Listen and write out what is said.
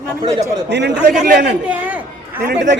నేను ఇంటి దగ్గర లేనండి. నేను ఇంటి దగ్గర.